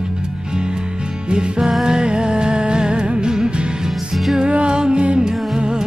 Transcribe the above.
If I am strong enough.